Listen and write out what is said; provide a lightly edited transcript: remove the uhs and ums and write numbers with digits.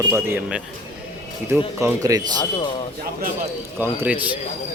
ಬಾದಿ ಎಮ್ಮೆ ಇದು. ಕಾಂಕ್ರೇಜ್. ಕಾಂಕ್ರೇಜ್.